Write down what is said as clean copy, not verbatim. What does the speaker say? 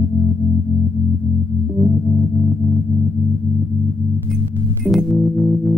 (no speech)